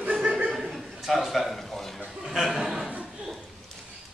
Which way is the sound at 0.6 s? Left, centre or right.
Centre.